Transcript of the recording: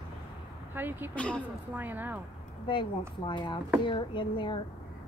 How do you keep them all from flying out? They won't fly out. They're in there.